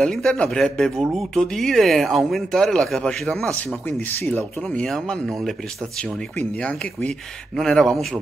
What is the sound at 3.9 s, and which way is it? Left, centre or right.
Speech, left.